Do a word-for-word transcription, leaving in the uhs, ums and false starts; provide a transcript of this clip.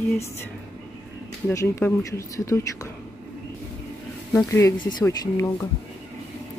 Есть. Даже не пойму, что за цветочек. Наклеек здесь очень много.